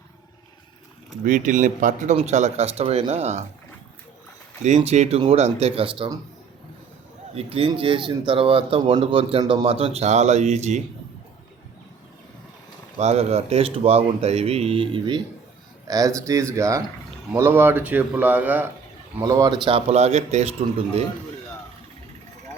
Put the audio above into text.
వీటిల్ని పట్టడం చాలా కష్టమైన, క్లీన్ చేయటం కూడా అంతే కష్టం. ఈ క్లీన్ చేసిన తర్వాత వండుకొని తినడం మాత్రం చాలా ఈజీ. బాగా టేస్ట్ బాగుంటాయి ఇవి. యాజ్ it ఈజ్గా ములవాడు చేపలాగే టేస్ట్ ఉంటుంది.